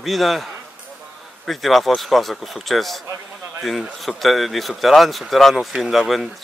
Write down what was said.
Bine, victima a fost scoasă cu succes din subteran, subteranul fiind având